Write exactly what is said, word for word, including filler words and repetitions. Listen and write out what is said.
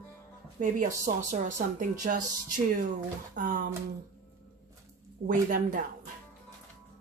maybe a saucer or something, just to um, weigh them down.